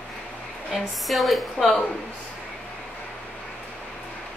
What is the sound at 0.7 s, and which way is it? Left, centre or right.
A woman's voice, centre.